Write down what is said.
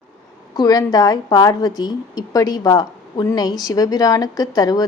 குழந்தாய் பார்வதி, இப்படி வா. உன்னைச் சிவபிரானுக்குத் தருவ.